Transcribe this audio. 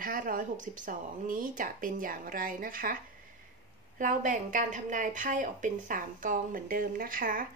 2562 นี้จะเป็นอย่างไรนะคะ เราแบ่งการทำนายไพ่ออกเป็น 3 กองเหมือนเดิมนะคะ